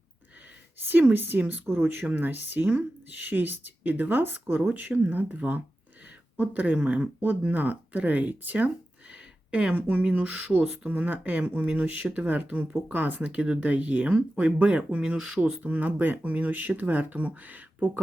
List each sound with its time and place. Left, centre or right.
0.8 s speech: right
4.7 s speech: right
9.1 s a sound: centre
9.8 s speech: right
15.6 s speech: right